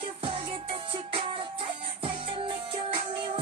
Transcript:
You forget that you got a type. Type that make you love me.